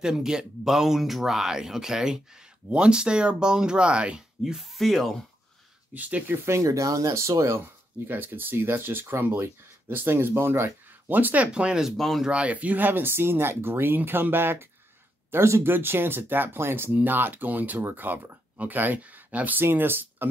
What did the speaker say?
Them get bone dry, okay? Once they are bone dry, you stick your finger down in that soil. You guys can see that's just crumbly. This thing is bone dry. Once that plant is bone dry, if you haven't seen that green come back, there's a good chance that that plant's not going to recover, okay? And I've seen this a